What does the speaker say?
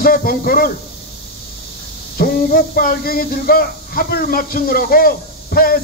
벙커를 종북 빨갱이들과 합을 맞추느라고.